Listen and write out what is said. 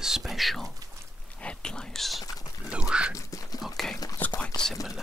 Special head lice lotion. Okay, it's quite similar.